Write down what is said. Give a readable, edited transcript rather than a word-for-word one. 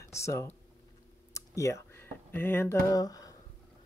So yeah, and.